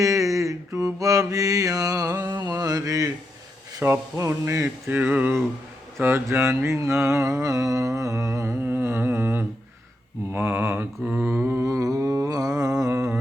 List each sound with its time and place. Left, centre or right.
0.0 s mantra: right
3.8 s humming: right
4.9 s mantra: right
6.0 s speech: right
7.4 s humming: right
10.3 s speech: right
11.0 s mantra: centre
11.7 s humming: right